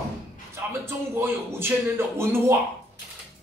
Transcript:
咱们中国有5000年的文化。